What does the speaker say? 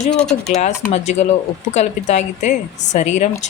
ఒక గ్లాస్ మజ్జిగలో ఉప్పు కలిపి తాగితే శరీరం.